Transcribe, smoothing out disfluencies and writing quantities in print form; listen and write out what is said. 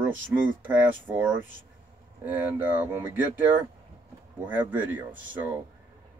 Real smooth pass for us. And when we get there, we'll have videos. So.